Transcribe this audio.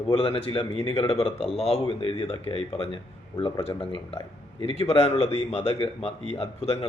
അതുപോലെ തന്നെ ചില മീനുകളുടെ പുറത്ത് അള്ളാഹു എന്ന് എഴുതിയതൊക്കെയായി പറഞ്ഞ് ഉള്ള പ്രചരണങ്ങളുണ്ടായി. എനിക്ക് പറയാനുള്ളത് ഈ അത്ഭുതങ്ങൾ.